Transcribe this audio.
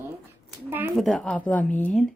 Bu da ablamin.